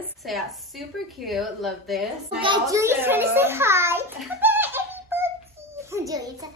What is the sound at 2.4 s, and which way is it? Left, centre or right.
A child's voice, centre.